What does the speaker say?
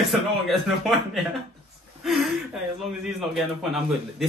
So no one gets the point, yeah. Hey, as long as he's not getting a point, I'm good. This